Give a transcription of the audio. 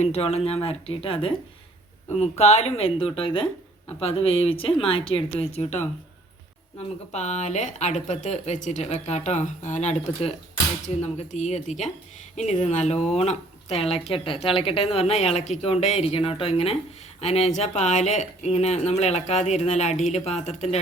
മിനിറ്റോളം ഞാൻ വരട്ടിയിട്ട് അത് മുക്കാലും വെന്തു കേട്ടോ ഇത്. അപ്പോൾ അത് വേവിച്ച് മാറ്റിയെടുത്ത് വെച്ചു കേട്ടോ. നമുക്ക് പാല് അടുപ്പത്ത് വെച്ചിട്ട് വെക്കാം കേട്ടോ. പാൽ അടുപ്പത്ത് വെച്ച് നമുക്ക് തീ കത്തിക്കാം. ഇനി ഇത് നല്ലോണം തിളയ്ക്കട്ടെ. തിളയ്ക്കട്ടെ എന്ന് പറഞ്ഞാൽ ഇളക്കിക്കൊണ്ടേ ഇരിക്കണം കേട്ടോ ഇങ്ങനെ. അതിനെ വെച്ചാൽ പാല് ഇങ്ങനെ നമ്മൾ ഇളക്കാതെ ഇരുന്നാൽ അടിയിൽ പാത്രത്തിന്റെ.